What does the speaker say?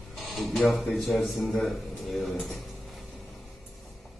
Bu bir hafta içerisinde.